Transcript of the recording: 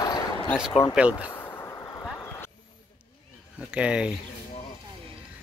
Nice cornfield. Okay.